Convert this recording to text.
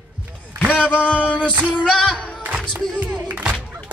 Heaven surrounds me.